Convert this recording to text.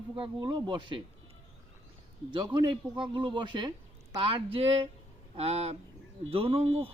পোকাগুলো বসে। যখন এই পোকাগুলো বসে, তার যে যৌনাঙ্গ।